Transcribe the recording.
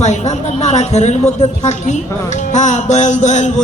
পাই না, আমরা নাড়াখেরের মধ্যে থাকি। হ্যাঁ, দয়াল দয়াল।